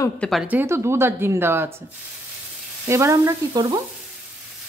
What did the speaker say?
উঠতে পারে, যেহেতু দুধ আর ডিম দেওয়া আছে। এবার আমরা কি করব?